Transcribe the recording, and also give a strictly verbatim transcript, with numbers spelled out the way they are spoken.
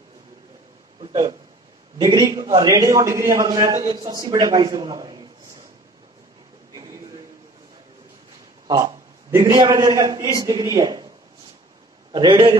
उल्टा degree radian को degree में बदलना है तो एक सौ अस्सी बटे पाई से गुना करेंगे। हाँ, डिग्री हमें दे रखा तीस डिग्री है, रेडियन।